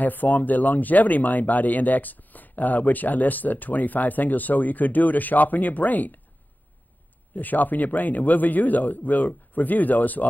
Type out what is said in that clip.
Have formed the Longevity Mindbody Index, which I list the 25 things or so you could do to sharpen your brain. To sharpen your brain. And we'll review those. We'll review those.